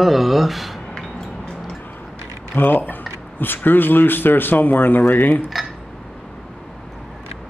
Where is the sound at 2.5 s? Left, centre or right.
Left.